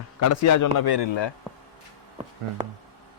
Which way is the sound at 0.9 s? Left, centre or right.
Left.